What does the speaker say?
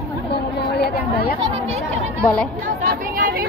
Mau lihat yang Dayak? Boleh.